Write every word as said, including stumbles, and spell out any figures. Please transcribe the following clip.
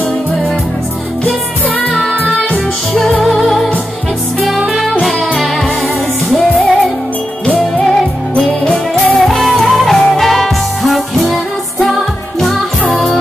Words. This time I'm sure it's gonna last. Yeah, yeah, yeah. How can I stop my heart?